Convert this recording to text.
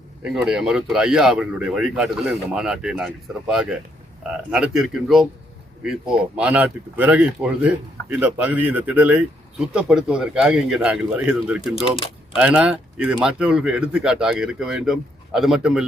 எங்களுடைய மருத்துவர் ஐயா அவர்களுடைய வழிகாட்டுதலில் இந்த மாநாட்டை நாங்கள் சிறப்பாக நடத்தியிருக்கின்றோம். இப்போ மாநாட்டுக்கு பிறகு இப்பொழுது இந்த பகுதி, இந்த திடலை சுத்தப்படுத்துவதற்காக இங்கே நாங்கள் வருகை தந்திருக்கின்றோம். ஏன்னா இது மற்றவர்களுக்கு எடுத்துக்காட்டாக இருக்க வேண்டும். அது மட்டுமில்லை.